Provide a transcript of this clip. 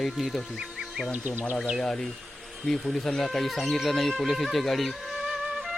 साईडने येत होती, परंतु मला दया आली. मी पोलिसांना काही सांगितलं नाही. पोलिसांची गाडी.